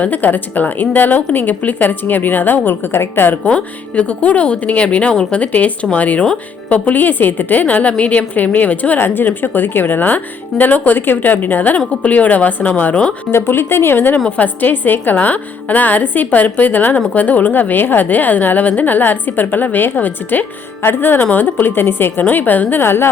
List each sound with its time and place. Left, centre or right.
0.0 s a woman's voice: left
3.4 s speech: left
6.9 s a woman's voice: left
9.0 s a woman's voice: left
13.3 s speech: left
14.3 s a woman's voice: left
20.8 s a woman's voice: left
22.2 s a woman's voice: left
22.8 s speech: left